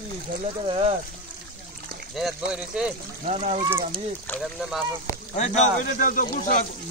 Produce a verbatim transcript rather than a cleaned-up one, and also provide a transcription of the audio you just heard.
না না ওই আমি। এই দাও, এটা দাও তো।